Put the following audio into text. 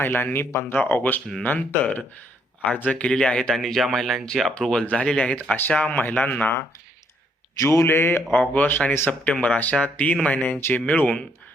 महिलांनी 15 ऑगस्ट नंतर अर्ज केलेले आहेत आणि ज्या महिलांचे अप्रुव्हल झालेले आहेत, अशा महिलांना जुलै, ऑगस्ट आणि सप्टेंबर अशा 3 महिन्यांचे मिळून.